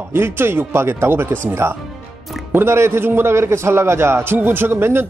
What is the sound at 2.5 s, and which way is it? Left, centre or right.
Speech, right.